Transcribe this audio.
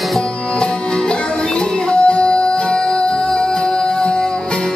Hurry home.